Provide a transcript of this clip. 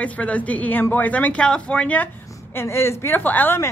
For those DEM boys. I'm in California, and it is beautiful element.